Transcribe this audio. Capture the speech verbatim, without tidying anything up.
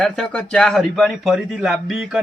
તૈયાર છે કે ચા હરીફાની ફરીથી લાવવી કે?